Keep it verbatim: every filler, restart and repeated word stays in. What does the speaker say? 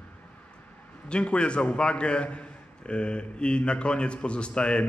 Dziękuję za uwagę i na koniec pozostaje